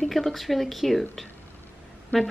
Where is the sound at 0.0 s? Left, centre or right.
Centre.